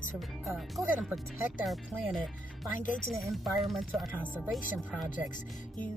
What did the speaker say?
To go ahead and protect our planet by engaging in environmental conservation projects. You